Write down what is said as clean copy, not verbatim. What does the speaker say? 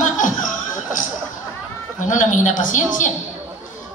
Bueno, una mínima paciencia.